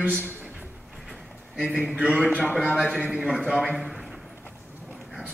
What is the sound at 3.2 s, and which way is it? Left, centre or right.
Speech, centre.